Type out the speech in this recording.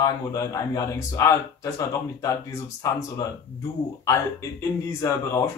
Oder in einem Jahr denkst du, ah, das war doch nicht da die Substanz oder du in dieser Berauschung.